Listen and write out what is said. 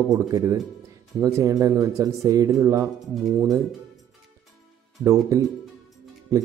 കൊടുക്കരുത്. നിങ്ങൾ ചെയ്യേണ്ടതെന്ന് വെച്ചാൽ സൈഡിലുള്ള 3 ഡോട്ടിൽ ക്ലിക്ക്.